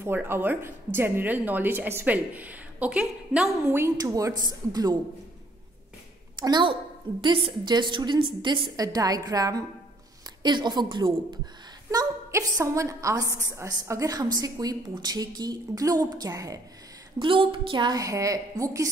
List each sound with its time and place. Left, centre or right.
0.0 s speech: right; by 3.5 s centre
3.6 s a woman's voice: right
4.0 s a woman's voice: right
6.4 s a woman's voice: right
7.2 s a woman's voice: right
8.7 s a woman's voice: right
10.4 s a woman's voice: right
11.9 s a woman's voice: right
17.2 s a woman's voice: right
17.9 s a woman's voice: right